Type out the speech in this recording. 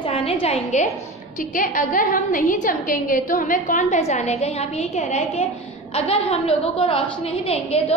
पहचाने जाएंगे, ठीक है। अगर हम नहीं चमकेंगे तो हमें कौन पहचानेगा। यहाँ पे यही कह रहा है कि अगर हम लोगों को रोशनी नहीं देंगे तो।